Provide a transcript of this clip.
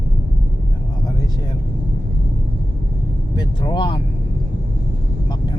Yan, mga ka-racer. Petron. Mac.